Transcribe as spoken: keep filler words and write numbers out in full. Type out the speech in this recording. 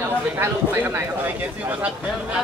ได้ลงไปข้างในครับ